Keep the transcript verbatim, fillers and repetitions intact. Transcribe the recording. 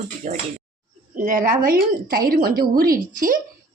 ஊற்றிக்க வேண்டியது. இந்த ரவையும் தயிரும் கொஞ்சம் ஊறிடுச்சு.